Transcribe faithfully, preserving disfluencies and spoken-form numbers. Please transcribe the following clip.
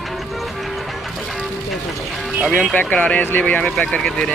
अभी हम पैक करा रहे हैं, इसलिए भैया हमें पैक करके दे रहे हैं।